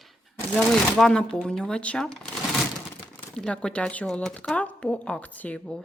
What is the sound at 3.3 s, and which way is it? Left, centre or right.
Speech, centre.